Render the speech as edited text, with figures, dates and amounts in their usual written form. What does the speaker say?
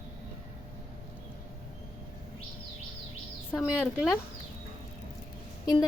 செம்மையாக இருக்குல்ல? இந்த